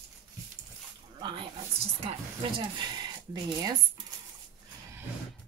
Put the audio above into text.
Right, let's just get rid of these.